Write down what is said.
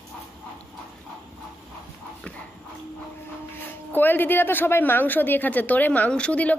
কোয়েল দিদিরা তো সবাই মাংস দিয়ে খাচ্ছে, তোরে মাংস দিল।